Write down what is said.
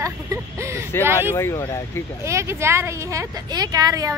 तो सेम आज वही हो रहा है, ठीक है। एक जा रही है तो एक आ रही है।